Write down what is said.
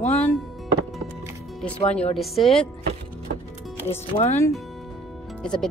One. This one you already see it. This one is a bit.